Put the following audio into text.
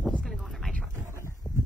I'm just gonna go under my truck.